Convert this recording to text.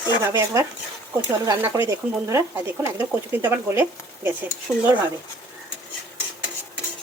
এইভাবে একবার কচু আলু রান্না করে দেখুন বন্ধুরা। আর দেখুন একদম কচু কিন্তু আবার গলে গেছে সুন্দরভাবে।